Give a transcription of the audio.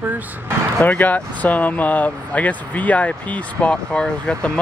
Then we got some, I guess, VIP spot cars. We got the